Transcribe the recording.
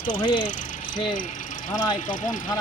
হয়ে সে থানায়, তপন থানায়।